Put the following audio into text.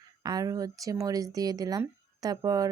আর হচ্ছে মরিচ দিয়ে দিলাম। তারপর।